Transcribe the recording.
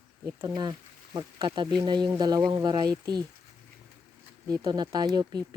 Ito na, magkatabi na yung dalawang variety. Dito na tayo.